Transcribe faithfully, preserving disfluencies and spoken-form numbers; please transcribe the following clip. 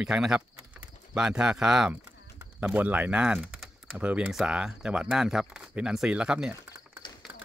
อีกครั้งนะครับ บ้านท่าข้าม ตำบลไหลน่านอำเภอเวียงสา จังหวัดน่านครับ เป็น unseen แล้วครับเนี่ย